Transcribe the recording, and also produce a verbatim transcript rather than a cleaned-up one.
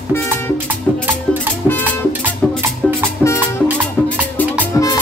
(no speech)